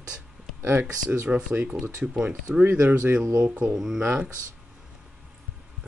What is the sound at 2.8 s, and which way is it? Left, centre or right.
Speech, right.